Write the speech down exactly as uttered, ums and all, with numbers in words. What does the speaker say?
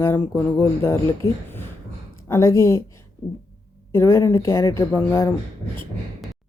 బంగారం కొనుగోలుదారులకి. అలాగే ఇరవై రెండు క్యారెట్ల బంగారం.